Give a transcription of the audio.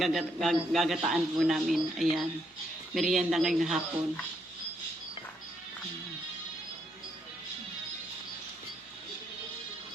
Gagataan po namin. Ayan. Merienda ngayong hapon.